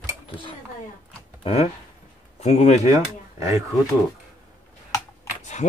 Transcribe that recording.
또 에? 궁금해서요? 에이, 그것도.